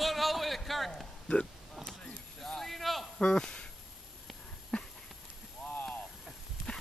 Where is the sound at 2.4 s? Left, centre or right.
Centre.